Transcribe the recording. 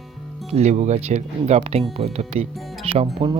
লেবু গাছের গ্রাফটিং পদ্ধতি সম্পূর্ণ।